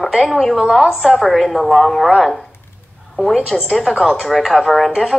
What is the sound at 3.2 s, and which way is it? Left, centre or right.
Speech, centre.